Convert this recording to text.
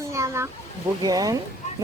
Yana. Bugün.